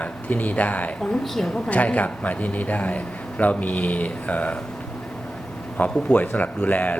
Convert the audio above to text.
ที่นี่ได้ ของน้ำเขียวก็มา ใช่ครับมาที่นี่ได้ เรามี หอผู้ป่วยสำหรับดูแล